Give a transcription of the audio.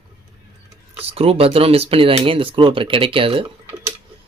Screw பத்திரம் miss பண்ணிடாதீங்க, இந்த ஸ்க்ரூ அப்புறம் கிடைக்காது.